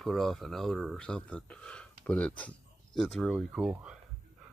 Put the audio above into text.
Put off an odor or something, but it's really cool.